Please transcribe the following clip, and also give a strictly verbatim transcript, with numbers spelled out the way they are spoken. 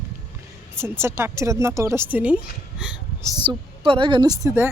Sunset ಆಗ್ತಿರೋದನ್ನ ತೋರಿಸ್ತೀನಿ. ಸೂಪರಾಗಿ ಅನ್ನಿಸ್ತಿದೆ.